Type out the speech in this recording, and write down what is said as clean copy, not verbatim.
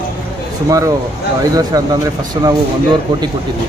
ಸುಮಾರು 5 ವರ್ಷ ಅಂತಂದರೆ ಫಸ್ಟು ನಾವು 1.5 ಕೋಟಿ ಕೊಟ್ಟಿದ್ವಿ.